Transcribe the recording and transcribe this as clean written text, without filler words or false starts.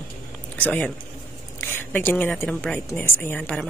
So, ayan. Lagyan nga natin ng brightness. Ayan, para